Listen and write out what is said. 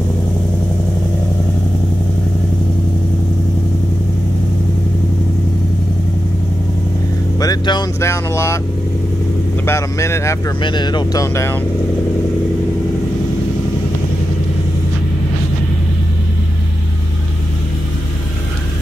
But it tones down a lot. In about a minute, after a minute, it'll tone down.